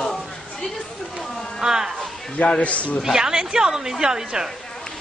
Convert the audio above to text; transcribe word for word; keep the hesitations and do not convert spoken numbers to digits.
哎，一家的死。羊连叫都没叫一声。